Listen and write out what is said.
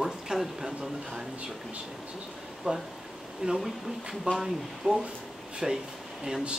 Kind of depends on the time and circumstances. But, you know, we combine both faith and